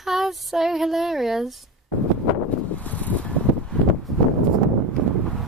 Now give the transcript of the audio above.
That's so hilarious.